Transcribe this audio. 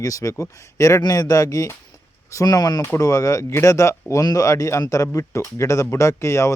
ಉಪಯೋಗಿಸಬೇಕು. ಎರಡನೇದಾಗಿ ಸುಣ್ಣವನ್ನು ಕೊಡುವಾಗ ಗಿಡದ 1 ಅಡಿ ಅಂತರ ಬಿಟ್ಟು ಗಿಡದ ಬುಡಕ್ಕೆ ಯಾವ.